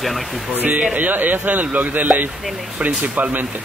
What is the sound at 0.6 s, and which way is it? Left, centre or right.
Speech, right.